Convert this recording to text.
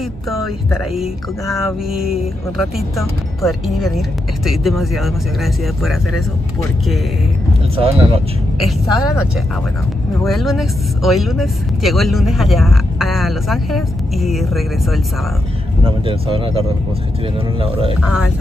Y estar ahí con Abby un ratito, poder ir y venir. Estoy demasiado, demasiado agradecida de poder hacer eso porque... El sábado en la noche. El sábado en la noche. Ah, bueno, me voy el lunes, hoy lunes, llego el lunes allá a Los Ángeles y regreso el sábado. No, mentira, el sábado en la tarde, lo que pasa es que estoy viendo en la hora de... Ah, el